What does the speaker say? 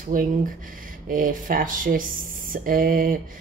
Wing fascists.